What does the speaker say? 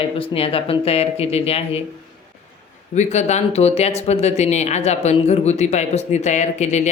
पायपुसणी आज आपण तयार केलेली आहे. विकत आणतो त्याच पद्धतीने आज आपण घरगुती पायपुसणी तयार केलेली.